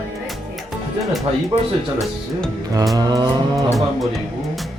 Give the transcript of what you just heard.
그전에 다 이발소에 잘랐었어요. 아. 단발머리고.